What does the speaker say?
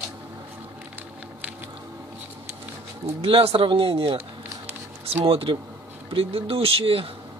Для сравнения смотрим предыдущие.